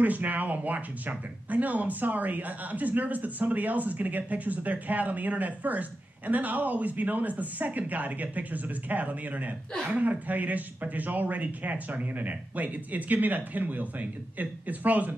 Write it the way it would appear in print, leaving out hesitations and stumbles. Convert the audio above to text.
This now, I'm watching something. I know, I'm sorry. I'm just nervous that somebody else is going to get pictures of their cat on the internet first, and then I'll always be known as the second guy to get pictures of his cat on the internet. I don't know how to tell you this, but there's already cats on the internet. Wait, it's giving me that pinwheel thing. It's frozen.